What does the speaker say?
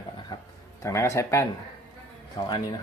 ก่อนนะครับ จากนั้นก็ใช้แป้น สองอันนี้นะ